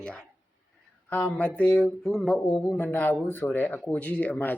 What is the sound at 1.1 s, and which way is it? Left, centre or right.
Speech, left.